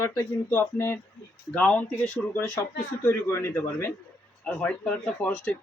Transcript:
কালারটা কিন্তু আপনি গাউন থেকে শুরু করে সবকিছু তৈরি করে নিতে পারবেন। আর হোয়াইট কালারটা ফরস্টেক।